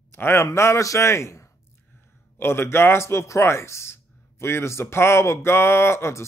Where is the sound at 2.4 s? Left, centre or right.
Left.